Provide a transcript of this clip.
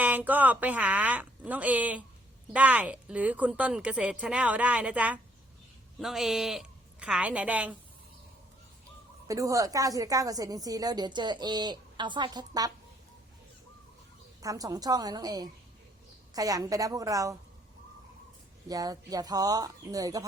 งก็ไปหาน้องเอ ได้หรือคุณต้นเกษตรชาแนลได้นะจ๊ะ น้องเอขายแหนแดง ไปดูเหอะ9ทีละ9เกษตรอินทรีย์แล้วเดี๋ยวเจอเออัลฟาแคคตัส ทำสองช่องเลยน้องเอ ขยันไปนะพวกเรา อย่าท้อเหนื่อยก็